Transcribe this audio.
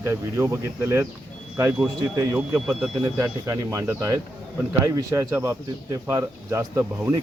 काही व्हिडिओ बघितलेले आहेत, काही गोष्टी ते योग्य पद्धतीने त्या ठिकाणी मांडत आहेत, पण काही विषयाच्या बाबतीत ते फार जास्त भावनिक.